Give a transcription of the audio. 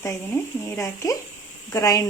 ಇದ್ದೀನಿ. ನೀರು ಹಾಕಿ ಗ್ರೈಂಡ್.